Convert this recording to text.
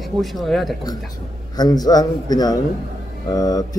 해보셔야 될 겁니다. 항상 그냥.